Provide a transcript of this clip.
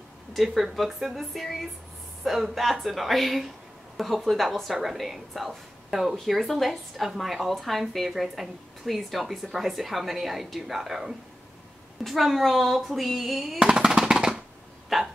Different books in the series, so that's annoying. But hopefully that will start remedying itself. So here is a list of my all-time favorites, and please don't be surprised at how many I do not own. Drum roll, please. That